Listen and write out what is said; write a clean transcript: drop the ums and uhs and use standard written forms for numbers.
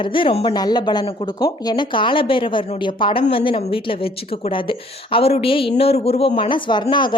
ரொம்ப நல்ல பலனை கொடுக்கும். ஏன்னா காலபைரவரனுடைய படம் வந்து நம்ம வீட்டில் வச்சுக்க கூடாது. அவருடைய இன்னொரு உருவமான ஸ்வர்ண.